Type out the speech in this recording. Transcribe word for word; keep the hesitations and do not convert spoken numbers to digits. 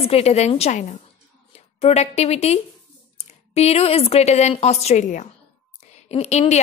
Greater than China. Productivity, Peru is greater than Australia. In India,